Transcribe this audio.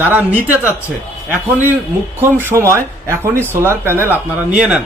যারা নিতে চাচ্ছে এখনই মোক্ষম সময়, এখনই সোলার প্যানেল আপনারা নিয়ে নেন।